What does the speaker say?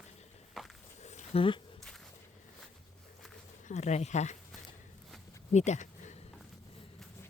ฮะ อะไรคะ มีแต่